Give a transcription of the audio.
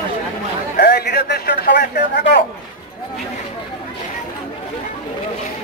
এই লিডার সবাই একসাথে থাকো।